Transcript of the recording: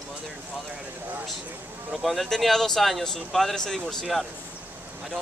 Mother and father had a divorce. Pero cuando él tenía 2 años, sus padres se divorciaron. I don't.